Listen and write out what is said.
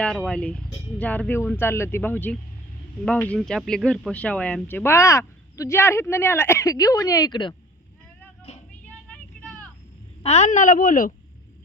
जारवाले जार देऊन चाललं ती भाऊजी. भाऊजींचे आपले घरपोच शेवाय आमचे. बाळा, तू जार हिथनं न्याला घेऊन ये इकडं. अण्णाला बोलव.